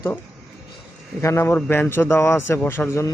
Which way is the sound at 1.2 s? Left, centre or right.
Left.